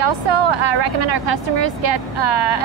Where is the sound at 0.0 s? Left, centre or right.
Right.